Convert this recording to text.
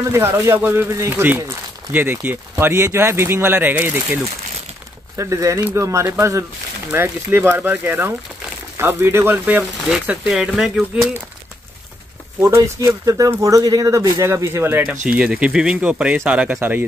मैं दिखा रहा हूँ जी आपको, अभी भी नहीं खुलेंगे जी। ये देखिए, और ये जो है वीविंग वाला रहेगा, ये देखिए look. Sir designing तो हमारे पास, मैं इसलिए बार बार कह रहा हूँ आप वीडियो कॉल पे आप देख सकते हैं एड में, क्योंकि फोटो इसकी अब जब तक हम फोटो खींचेंगे तो भेजेगा पीछे वाला आइटम। जी ये देखिए वीविंग के ऊपर ये सारा का सारा, ये।